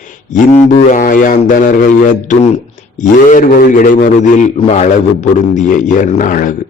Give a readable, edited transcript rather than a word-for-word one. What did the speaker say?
இன்பு ஆயாந்தனர்கள் ஏத்தும் ஏர்கொள் இடைமருதில், ரொம்ப அழகு பொருந்திய, ஏர்னா அழகு.